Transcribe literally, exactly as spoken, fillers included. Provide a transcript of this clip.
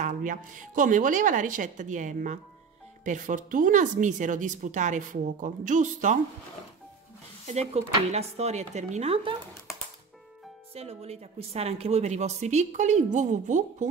Salvia, come voleva la ricetta di Emma. Per fortuna smisero di sputare fuoco, giusto? Ed ecco qui, la storia è terminata. Se lo volete acquistare anche voi per i vostri piccoli, w w w.